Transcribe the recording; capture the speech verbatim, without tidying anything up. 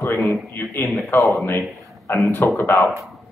Bring you in the car with me and talk about.